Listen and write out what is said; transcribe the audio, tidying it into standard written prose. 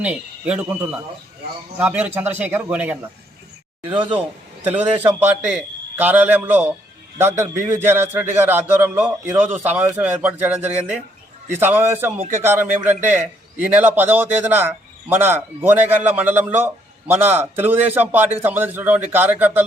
వేడుకుంటున్నా. నా పేరు చంద్రశేఖర్, గోనెగండ్ల. ఈరోజు తెలుగుదేశం పార్టీ కార్యాలయంలో డాక్టర్ బివి జయనాగేశ్వరరెడ్డి గారి ఆధ్వర్యంలో ఈరోజు సమావేశం ఏర్పాటు చేయడం జరిగింది. ఈ సమావేశం ముఖ్య కారణం ఏమిటంటే, ఈ నెల 10వ తేదీన మన గోనెగండ్ల మండలంలో మన తెలుగుదేశం పార్టీకి సంబంధించినటువంటి కార్యకర్తలు.